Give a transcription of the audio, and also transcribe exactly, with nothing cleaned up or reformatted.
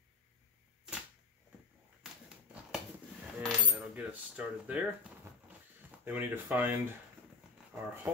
And that'll get us started there. Then we need to find our hole.